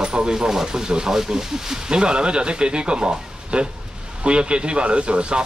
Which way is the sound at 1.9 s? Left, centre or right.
Right.